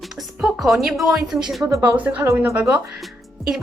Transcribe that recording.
Spoko, nie było nic, co mi się spodobało z tego halloweenowego. I